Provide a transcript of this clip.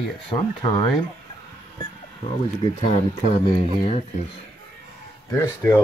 At some time. Always a good time to come in here because they're still